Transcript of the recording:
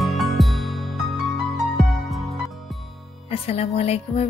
আসসালামু আলাইকুম।